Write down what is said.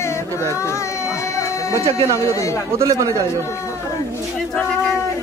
بچے اگے لنگھ جاؤ تسیں، ادھرلے بنے چلے جاؤ۔